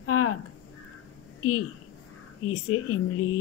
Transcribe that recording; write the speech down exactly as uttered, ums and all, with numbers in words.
आग। ई, ई से इमली।